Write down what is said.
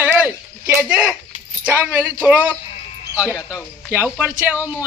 કેજે ચા મેલી થોડો. આ કહેતા હું. ક્યાં ઉપર છે ઓમ?